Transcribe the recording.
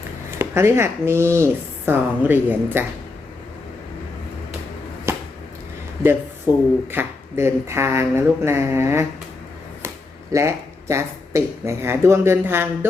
พฤหัสมี2เหรียญจ้ะ The Fool ค่ะ เดินทางนะลูกนะ และ Justice นะคะ ดวงเดินทาง